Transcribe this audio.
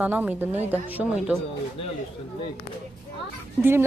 Dana mıydı neydi? Şu muydu? Ne alıyorsun? Ne? Dilimle.